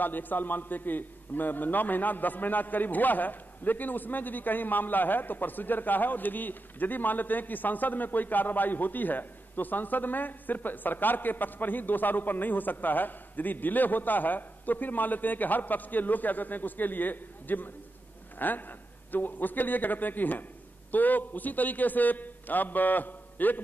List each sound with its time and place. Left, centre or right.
0.0 s a man's voice: left